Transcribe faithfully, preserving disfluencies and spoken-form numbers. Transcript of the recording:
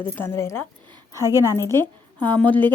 ತೊಂದರೆ ಇಲ್ಲ. ಹಾಗೆ ನಾನಿಲ್ಲಿ ಮೊದಲಿಗೆ.